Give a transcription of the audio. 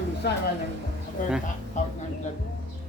ใส่อะไรยังเอาไปเอายังจะ